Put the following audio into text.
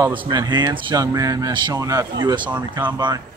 Call this man Hands, young man, showing out the U.S. Army Combine.